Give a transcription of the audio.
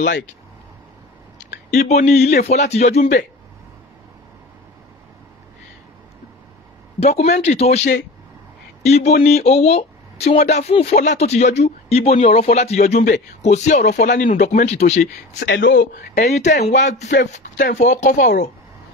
Like, ibo ni ilé Fọlá ti yọjú ń bẹ̀? Documentary tó ṣe, ibo ni owó tí wọ́n dá fún Fọlá tó ti yọjú? Ibo ni ọ̀rọ̀ Fọlá ti yọjú ń bẹ̀? Kò sí ọ̀rọ̀ Fọlá nínú documentary tó ṣe. Hello, ẹ̀yin tẹ́ ń wá fẹ́ tẹ́ ń fọwọ́ kọ́fà ọ̀rọ̀.